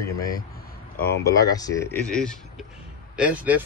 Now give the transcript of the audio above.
Man. But like I said, that's.